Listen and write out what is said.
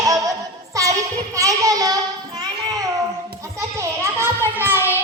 अगं सावित्री, काय झालं? काय नाही हो. असा चेहरा का पडला आहे?